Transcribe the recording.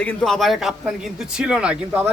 কিন্তু আবায়া কাপ্তান কিন্তু ছিল না, কিন্তু আবার।